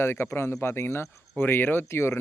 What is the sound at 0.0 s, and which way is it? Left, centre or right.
Speech, left.